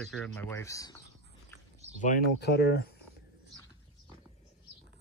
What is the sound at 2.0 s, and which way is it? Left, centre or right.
Speech, left.